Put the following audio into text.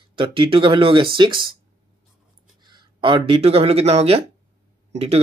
तो T2 का value हो गया 6 और D2 का वैल्यू कितना हो गया, D2 का।